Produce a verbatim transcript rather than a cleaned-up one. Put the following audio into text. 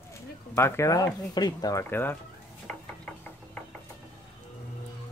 Va a quedar frita, va a quedar.